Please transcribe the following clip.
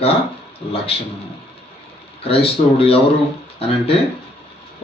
లక్షణము. క్రైస్తవుడు ఎవరు అని అంటే